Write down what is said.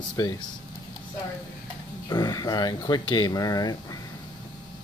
Space. Sorry. Alright, quick game, alright.